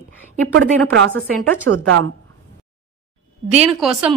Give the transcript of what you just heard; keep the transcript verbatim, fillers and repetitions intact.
ఇప్పుడు దీని ప్రాసెస్ ఏంటో చూద్దాం. దీనికోసం.